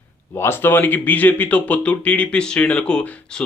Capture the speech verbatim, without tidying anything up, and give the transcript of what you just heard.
వాస్తవానికి బీజేపీతో పొత్తు టీడీపీ శ్రేణులకు.